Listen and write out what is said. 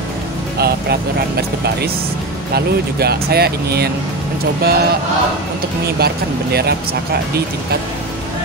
Peraturan baris berbaris. Lalu juga saya ingin mencoba untuk mengibarkan bendera pusaka di tingkat.